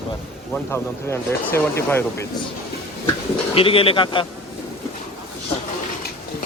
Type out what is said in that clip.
₹1375. किती गेले काका?